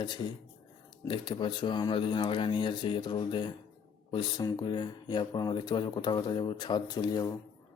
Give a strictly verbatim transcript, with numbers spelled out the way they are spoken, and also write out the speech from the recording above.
আছি। দেখতে পাচ্ছ আমরা দুজন আলগা নিয়ে যাচ্ছি এত রোদে পরিশ্রম করে। ইয়ার পর আমরা দেখতে পাচ্ছ কোথাও কোথাও যাবো, ছাদ চলে যাবো।